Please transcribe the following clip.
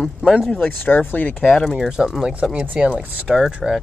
Reminds me of like Starfleet Academy or something, like something you'd see on like Star Trek.